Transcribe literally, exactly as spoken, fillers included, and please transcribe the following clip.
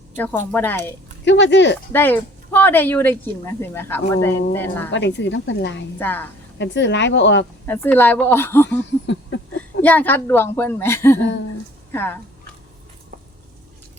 เจ้าของบ่ได้ คือว่าซื้อ ได้พ่อได้อยู่ได้กินนะสิไหมคะบ่ได้ได้หลาย บ่ได้ซื้อน้ำเพิ่นหลาย จ้า กันซื้อหลายบ่ออก แต่ซื้อหลายบ่ออก ย่างคัดดวงเพิ่นแหม เออ ค่ะ